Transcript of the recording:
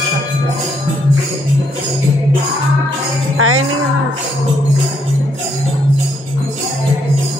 आए नहीं ना।